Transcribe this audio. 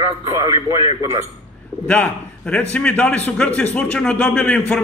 Kratko, ali bolje je kod nas. Da, reci mi, da li su Grci slučajno dobili informaciju?